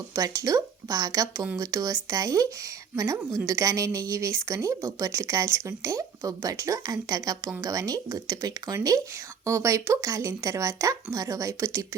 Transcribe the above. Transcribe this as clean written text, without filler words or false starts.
బొబ్బట్లు బాగా పొంగుతూ వస్తాయి. మనం ముందుగానే నెయ్యి వేసుకొని బొబ్బట్లు కాల్చుకుంటే బొబ్బట్లు అంతగా పొంగవని గుర్తుపెట్టుకోండి. ఓవైపు కాలిన తర్వాత మరోవైపు తిప్పి.